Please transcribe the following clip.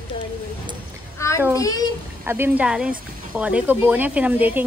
तो अभी हम जा रहे हैं इस पौधे को बोने, फिर हम देखेंगे।